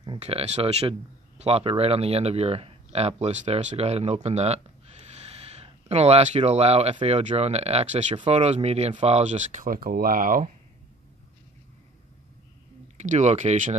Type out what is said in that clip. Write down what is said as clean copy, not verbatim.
Okay, so it should plop it right on the end of your app list there, so go ahead and open that. Then it'll ask you to allow FAODrone to access your photos, media, and files. Just click allow. You can do location.